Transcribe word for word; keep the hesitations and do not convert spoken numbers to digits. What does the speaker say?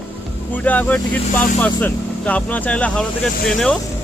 কুড়ি টাকা করে ticket per person. তো আপনারা চাইলে হাওড়া থেকে ট্রেনেও।